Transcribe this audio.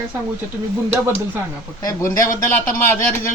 काय सांगू इच्छिता तुम्ही बुंद्याबद्दल सांगा फक्त. नाही, बुंद्याबद्दल आता माझ्या रिझल्ट.